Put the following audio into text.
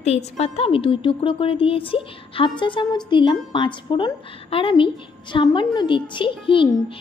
তেজপাতা আমি 2 টুকরো করে দিয়েছি, হাফ চা চামচ দিলাম পাঁচফোড়ন, আর আমি সামান্য দিচ্ছি হিং।